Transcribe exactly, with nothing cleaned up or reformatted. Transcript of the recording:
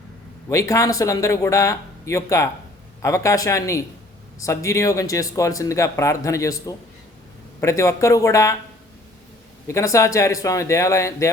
వైఖానసులందరూ కూడా ఈ యొక్క అవకాశాన్ని సద్వినియోగం చేసుకోవాల్సిందిగా ప్రార్థన చేస్తూ, ప్రతి ఒక్కరూ కూడా విఖనసాచార్య స్వామి దేవాలయ దేవ.